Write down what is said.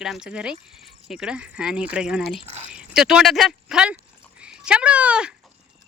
इकडं आमचं घर आहे इकडं आणि इकडं घेऊन आले. तो तोंडात घाल, घाल शंभू.